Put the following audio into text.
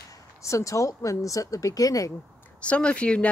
St Alkmund's at the beginning. Some of you